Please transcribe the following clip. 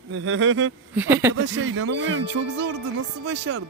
Arkadaşlar, inanamıyorum, çok zordu. Nasıl başardım?